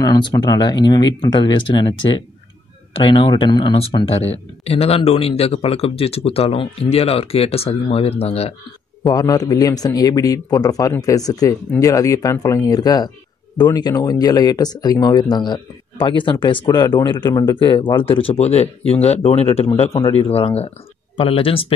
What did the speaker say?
Announce பண்ணுறனால இனிமேல் wait பண்ணுறது வேஸ்ட்டுன்னு நினச்சி ரெய்னாவும் ரிட்டைர்மெண்ட் அனௌன்ஸ் பண்ணிட்டாரு. என்னதான் டோனி இந்தியாவுக்கு பல கப் ஜெயிச்சு கொடுத்தாலும் இந்தியாவில் அவருக்கு ஹேட்டர்ஸ் அதிகமாகவே இருந்தாங்க. வார்னர், வில்லியம்சன், ஏபிடி போன்ற ஃபாரின் பிளேயர்ஸுக்கு இந்தியாவில் அதிக ஃபேன் ஃபாலோயிங் இருக்க, டோனிக்கு என்னவோ இந்தியாவில் ஹேட்டர்ஸ் அதிகமாகவே இருந்தாங்க. பாகிஸ்தான் பிளேயர்ஸ் கூட டோனி ரிட்டைர்மெண்ட்டுக்கு வாழ்த்து தெரிவித்த போது இவங்க டோனி ரிட்டைர்மெண்ட்டை கொண்டாடிட்டு வராங்க. பல லெஜண்ட்ஸ்.